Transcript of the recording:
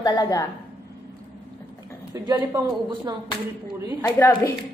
Talaga. Si Jelly pang uubos ng puri-puri. Ay, grabe.